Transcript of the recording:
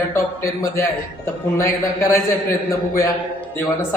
Top 10 मध्ये आहे. आता पुन्हा एकदा करायचा आहे प्रयत्न, बघूया देवानं.